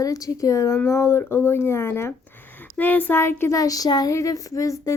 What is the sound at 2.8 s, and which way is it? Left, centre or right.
Speech, left.